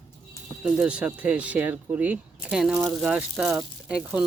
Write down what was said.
আপনাদের সাথে শেয়ার করি। দেখেন আমার গাছটা এখন।